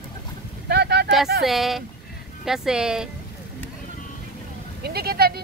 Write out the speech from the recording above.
Kasi Hindi kita.